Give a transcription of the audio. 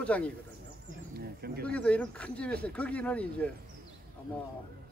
장이거든요. 네, 거기도 이런 큰 집이 있어요. 거기는 이제 아마.